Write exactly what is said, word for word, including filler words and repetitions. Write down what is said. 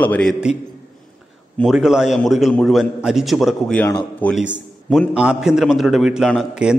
വരെ എത്തി. മുറികളായ മുറികൾ മുഴുവൻ അരിച്ചു പറക്കുകയാണ് പോലീസ്. മുൻ ആഭ്യന്തരമന്ത്രിയുടെ വീട്ടിലാണ് കേന്ദ്ര.